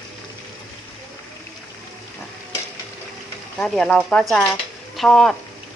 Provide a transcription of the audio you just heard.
ก็เดี๋ยวเราก็จะทอด